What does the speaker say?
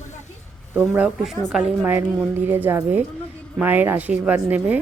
তোমরাও কৃষ্ণকালী মায়ের মন্দিরে যাবে, মায়ের আশীর্বাদ নেবে।